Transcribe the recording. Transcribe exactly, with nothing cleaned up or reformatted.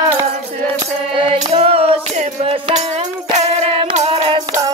यो Shiv Shankar.